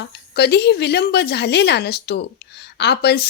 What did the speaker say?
कधीही विलंब झालेला नसतो. आपण.